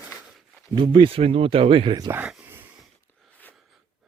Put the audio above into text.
Дуби свинота вигризла.